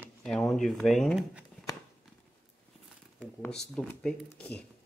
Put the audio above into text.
É onde vem o gosto do pequi.